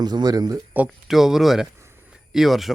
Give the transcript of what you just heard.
വരുന്നത് ഒക്ടോബർ വരെ ഈ വർഷം.